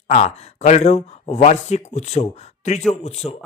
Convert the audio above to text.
આ કલરવ વાર્ષિક ઉત્સવ ત્રીજો ઉત્સવ.